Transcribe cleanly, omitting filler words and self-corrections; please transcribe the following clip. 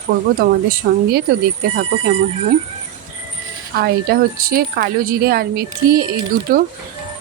করব তোমাদের সঙ্গে, তো দেখতে থাকো কেমন হয়। আর এটা হচ্ছে কালো জিরে আর মেথি, এই দুটো।